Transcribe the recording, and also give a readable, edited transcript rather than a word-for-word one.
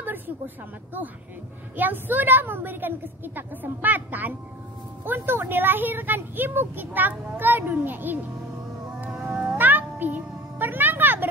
Bersyukur sama Tuhan yang sudah memberikan kita kesempatan untuk dilahirkan ibu kita ke dunia ini. Tapi pernah nggak?